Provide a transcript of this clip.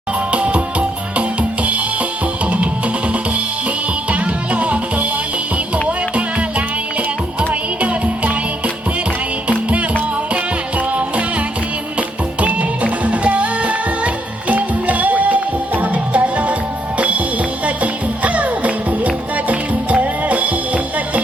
มีตารอบตัวมีหัวตาลายเหลืองอ้อยดนใจเนื้อในหน้ามองหน้าลองหน้าชิม จิ้มเลยจิ้มเลยสับปะรดชิมก็ชิมอ้าวไม่ชิมก็ชิมเออชิมก็ชิม